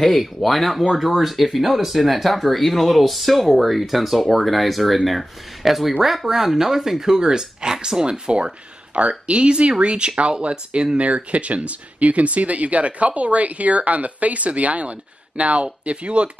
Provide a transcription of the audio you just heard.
Hey, why not more drawers? If you noticed in that top drawer, even a little silverware utensil organizer in there. As we wrap around, another thing Cougar is excellent for are easy reach outlets in their kitchens. You can see that you've got a couple right here on the face of the island. Now, if you look